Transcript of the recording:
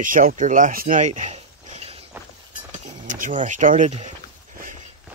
Shelter last night. That's where I started.